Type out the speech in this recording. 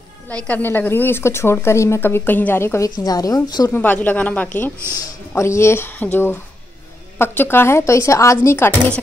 सिलाई करने लग रही हूँ, इसको छोड़कर ही मैं कभी कहीं जा रही हूँ कभी कहीं जा रही हूँ। सूट में बाजू लगाना बाकी है। और ये जो पक चुका है तो इसे आज नहीं काटेंगे, इसे।